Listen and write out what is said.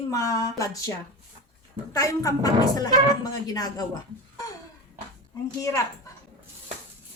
Ma-flood siya. Huwag tayong kampante sa lahat ng mga ginagawa. Ang hirap.